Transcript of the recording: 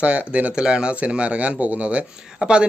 ദിനത്തിലാണ് സിനിമ ഇറങ്ങാൻ പോകുന്നത്. അപ്പോൾ അതിന്റെ